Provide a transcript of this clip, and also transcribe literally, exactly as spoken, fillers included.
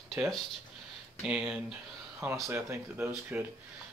test. And honestly, I think that those could